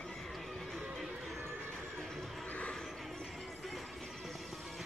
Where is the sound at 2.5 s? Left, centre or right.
Left.